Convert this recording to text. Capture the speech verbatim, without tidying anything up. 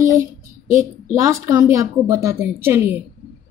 एक लास्ट काम भी आपको बताते हैं, चलिए।